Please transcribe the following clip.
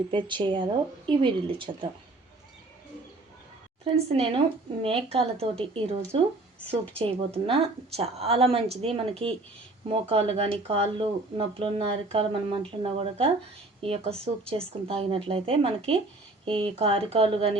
Prepare చేయాలో ఈ వీడియోలో చూద్దాం. ఫ్రెండ్స్, నేను మేకాలతోటి ఈరోజు సూప్ చేయబోతున్నా. చాలా మంచిది మనకి. మోకాళ్ళు కానీ కాళ్ళు నొప్పులున్న అరికాలు మన మంటలున్నా కూడా ఈ యొక్క సూప్ చేసుకుని తాగినట్లయితే మనకి ఈ అరికాళ్ళు కానీ.